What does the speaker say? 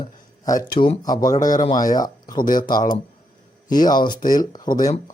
ഏറ്റവും അപകടകരമായ ഹൃദയതാളം. ഈ അവസ്ഥയിൽ ഹൃദയം